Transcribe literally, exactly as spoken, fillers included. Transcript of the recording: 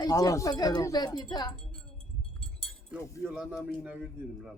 Hiç ekmek vermedi daha. Yok, bir yol anamı yine verdiydim.